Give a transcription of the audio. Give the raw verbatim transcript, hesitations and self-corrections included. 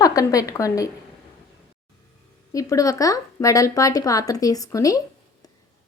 పక్కన పెట్టుకోండి. ఇప్పుడు ఒక వెడల్పాటి పాత్ర తీసుకుని.